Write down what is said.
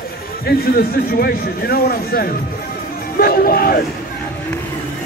Into the situation, you know what I'm saying? Millwood!